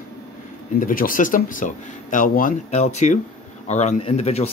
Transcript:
Individual system, so L1, L2 are on the individual.